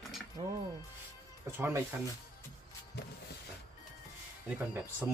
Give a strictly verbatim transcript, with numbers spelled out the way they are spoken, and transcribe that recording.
โอ้ ก็ช้อนมาอีกคันนะ อันนี้เป็นแบบส